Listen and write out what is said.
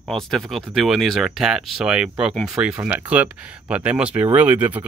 Well, it's difficult to do when these are attached, so I broke them free from that clip, but they must be really difficult.